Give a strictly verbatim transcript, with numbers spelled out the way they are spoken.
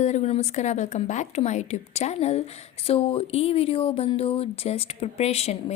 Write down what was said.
ಎಲ್ಲರಿಗೂ ನಮಸ್ಕಾರ, welcome back to my YouTube channel. So ಈ ವಿಡಿಯೋ ಬಂದು ಜಸ್ಟ್ ಪ್ರಿಪ್ರೇಷನ್.